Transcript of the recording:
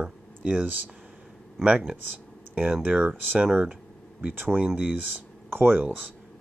Is magnets, and they're centered between these coils.